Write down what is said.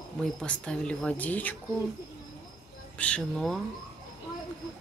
Мы поставили водичку, пшено.